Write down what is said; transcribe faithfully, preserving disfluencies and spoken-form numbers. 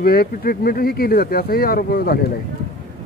V I P ट्रीटमेंटही केली जाते असाही आरोप झालेला आहे.